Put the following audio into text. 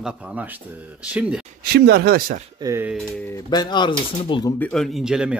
Kapağını açtık. Şimdi arkadaşlar ben arızasını buldum. Bir ön inceleme.